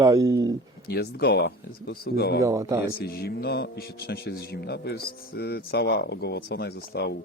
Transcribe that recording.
I Jest goła, jest po prostu goła. Jest goła, tak. Jest jej zimno i się trzęsie z zimna, bo jest cała ogołocona i została.